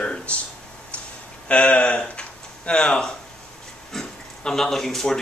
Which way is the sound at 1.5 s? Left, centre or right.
Left.